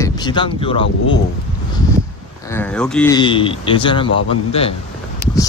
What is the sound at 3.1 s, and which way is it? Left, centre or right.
Speech, centre.